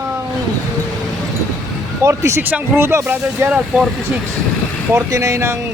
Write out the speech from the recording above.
46 ang krudo, Brother Gerald, 46. 49 ang